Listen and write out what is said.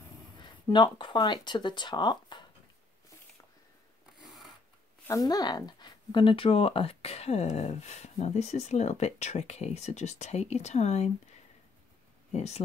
Not quite to the top. And then I'm going to draw a curve. Now this is a little bit tricky, so just take your time. It's